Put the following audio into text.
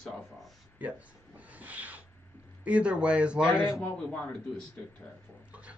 Yourself up. Yes. Either way, as long as That ain't what we wanted to do is stick that for.